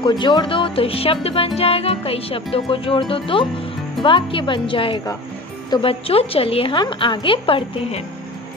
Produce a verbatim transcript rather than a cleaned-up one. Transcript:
को जोड़ दो तो शब्द बन जाएगा, कई शब्दों को जोड़ दो तो वाक्य बन जाएगा। तो बच्चों चलिए हम आगे पढ़ते हैं।